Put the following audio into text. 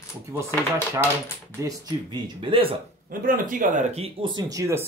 o que vocês acharam deste vídeo, beleza? Lembrando aqui, galera, que o sentido é